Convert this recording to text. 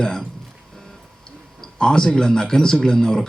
ಆಸೆಗಳನ್ನು, ಕನಸುಗಳನ್ನು ಅವರ.